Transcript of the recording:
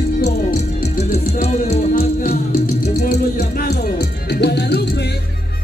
Del estado de Oaxaca, un pueblo llamado Guadalupe.